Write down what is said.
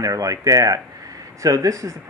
There like that. So this is the